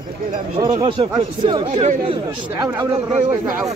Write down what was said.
راه غا شاف كتشري. عاون عاون الراجل عاون.